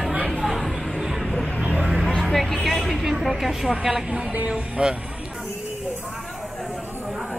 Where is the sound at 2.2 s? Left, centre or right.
Centre.